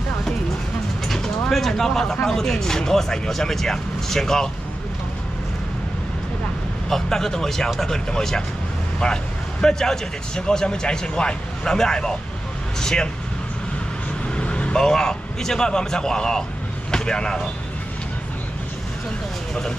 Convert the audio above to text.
要食9包10包，我1000块使牛，啥物食？1000块。好，大哥等我一下，大哥你等我一下。好来，欲食好一1000块，啥物食1000块？有人欲爱无？1000。无吼，1000块无欲插我吼，这边按怎吼？我等。